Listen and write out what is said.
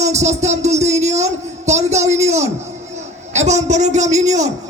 সস্তাম Duldi union, Korgaon union এবং বনগ্রাম union.